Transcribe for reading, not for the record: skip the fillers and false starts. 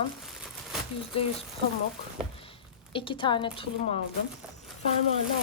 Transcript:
%100 pamuk. İki tane tulum aldım. Fermuarlı.